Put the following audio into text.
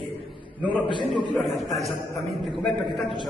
Non rappresentano più la realtà esattamente com'è, perché tanto c'è.